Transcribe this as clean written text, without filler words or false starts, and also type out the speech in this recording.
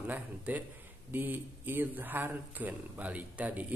Henteu diizharkeun, balikta di.